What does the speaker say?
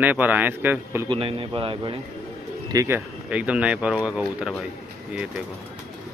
नए पर आए हैं इसके, बिल्कुल नए नए पर आए पड़े, ठीक है, एकदम नए पर होगा कबूतर भाई। ये देखो।